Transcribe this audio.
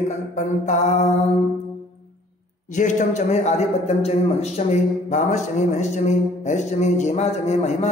कल्पन्ताम्। ज्येष्ठं च मे आधिपत्यं च मे मनुष्य मे भामश्च मे महेश्च मे महेश्च मे जेमा च मे महिमा।